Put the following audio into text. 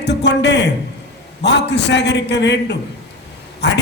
கொண்டே வாக்கு சேகரிக்க வேண்டும்.